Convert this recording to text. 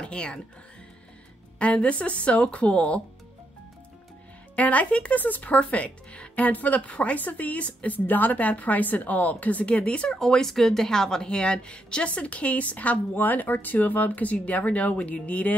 Hand. And this is so cool. And I think this is perfect. And for the price of these, it's not a bad price at all. Because again, these are always good to have on hand, just in case, have one or two of them, because you never know when you need it.